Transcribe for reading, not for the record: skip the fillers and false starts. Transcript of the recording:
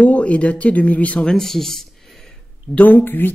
Est daté de 1826, donc 8